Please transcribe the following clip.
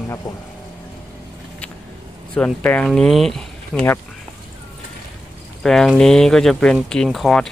ครับผม ส่วนแปลงนี้นี่ครับ แปลงนี้ก็จะเป็น Green Cos.